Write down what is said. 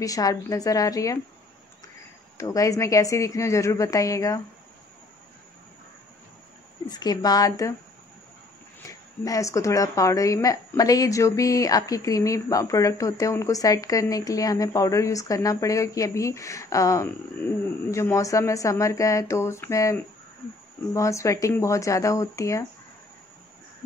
भी शार्प नज़र आ रही है। तो गाइज़ मैं कैसी दिख रही हूँ ज़रूर बताइएगा। इसके बाद मैं इसको थोड़ा पाउडर ही मैं मतलब ये जो भी आपकी क्रीमी प्रोडक्ट होते हैं उनको सेट करने के लिए हमें पाउडर यूज़ करना पड़ेगा, कि अभी जो मौसम है समर का है तो उसमें बहुत स्वेटिंग बहुत ज़्यादा होती है।